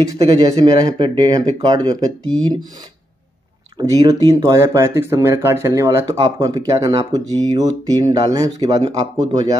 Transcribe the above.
देख सकते हैं जैसे मेरा यहाँ पे कार्ड जो है 3/03/2035 तक मेरा कार्ड चलने वाला है। तो आपको यहाँ पे क्या करना है, आपको 03 डालना है। उसके बाद में आपको